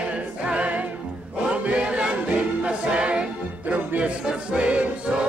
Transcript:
Sein und wir werden immer sein, drum müssen wir's Leben so.